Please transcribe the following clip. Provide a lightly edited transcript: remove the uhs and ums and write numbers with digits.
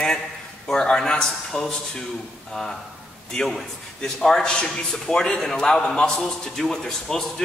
Or are not supposed to deal with. This arch should be supported and allow the muscles to do what they're supposed to do.